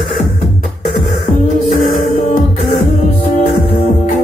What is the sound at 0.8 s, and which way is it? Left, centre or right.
Music, left.